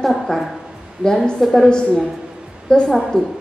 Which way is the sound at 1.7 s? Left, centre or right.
Left.